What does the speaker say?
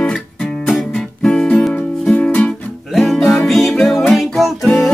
Lendo a Bíblia eu encontrei.